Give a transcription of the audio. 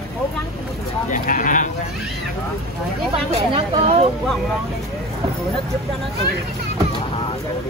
Cố gắng. Dạ. Đi bán khỏe nha cô. Của Hồng Loan đi. Rồi nó giúp cho nó tiền.